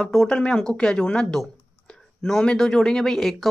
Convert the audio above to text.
अब टोटल में हमको क्या जोड़ना, 2। 9 में 2 जोड़ेंगे भाई 1 का।